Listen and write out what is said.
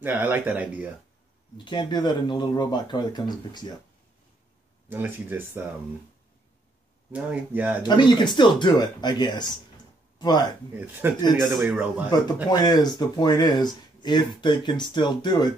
Yeah, I like that idea. You can't do that in the little robot car that comes and picks you up. Unless you just, no, yeah. I mean, you can still do it, I guess. But it's the other way robot. But the point is, if they can still do it,